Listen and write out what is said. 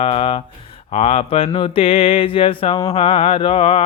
ఆపను తేజ సంహార.